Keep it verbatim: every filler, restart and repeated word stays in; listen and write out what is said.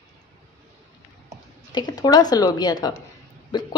देखिए थोड़ा सा लोबिया था, बिल्कुल।